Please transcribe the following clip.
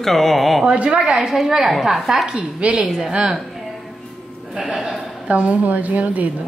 Ó, ó. Ó, devagar, a gente vai devagar. Ó. Tá, tá aqui, beleza. Ah. Dá uma enroladinha no dedo.